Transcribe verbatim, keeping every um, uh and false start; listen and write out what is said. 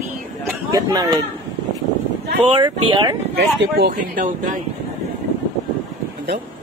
Get married. For P R? Guys, keep walking daw, die. Daw?